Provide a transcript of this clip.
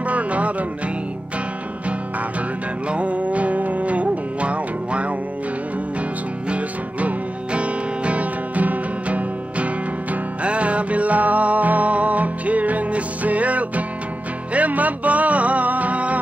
Not a name. I heard that long wow wow some whistle blow. I'll be locked here in this cell till my bond.